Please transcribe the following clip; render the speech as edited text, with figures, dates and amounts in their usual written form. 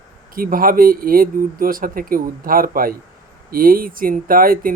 কিভাবে এ দুর্দশা থেকে উদ্ধার পাই, এই চিন্তায় তিনি।